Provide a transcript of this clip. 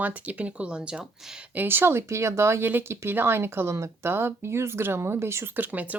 Romantik ipini kullanacağım. Şal ipi ya da yelek ipiyle aynı kalınlıkta 100 gramı 540 metre.